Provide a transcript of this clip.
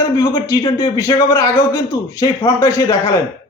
বিপক্ষে টি-20 বিশ্বকাপের আগেও কিন্তু সেই ফর্মটাই সে দেখালেন।